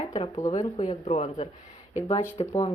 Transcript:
а половинку як бронзер. Як бачите, повністю.